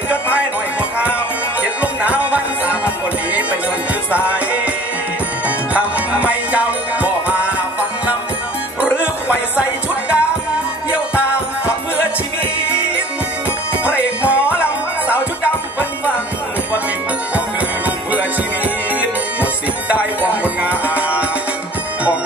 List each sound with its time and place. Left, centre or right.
1.6 s music: centre
4.1 s music: centre
5.7 s music: centre
8.8 s music: centre
12.6 s music: centre
17.8 s music: right